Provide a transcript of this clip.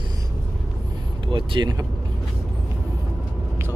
ทัวร์จีนครับ